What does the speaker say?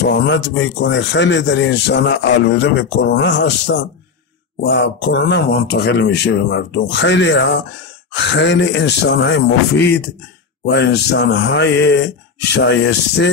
آمد می‌کنه. خیلی در انسان آلوده به کرونا هستن و کرونا منتقل می‌شه به مردم. خیلی انسان های مفید و انسان های شایسته.